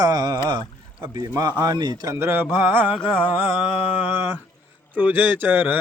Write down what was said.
भीमा आणि चंद्रभागा तुझे चरण.